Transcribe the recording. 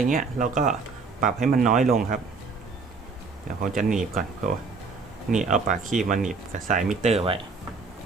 เงี้ยเราก็ปรับให้มันน้อยลงครับ เดี๋ยวผมจะหนีบก่อนเพราะว่า นี่เอาปากคีบมาหนีบกับสายมิเตอร์ไว้